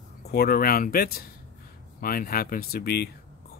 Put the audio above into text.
Quarter round bit. Mine happens to be